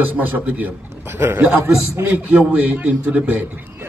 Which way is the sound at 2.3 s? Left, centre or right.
Right.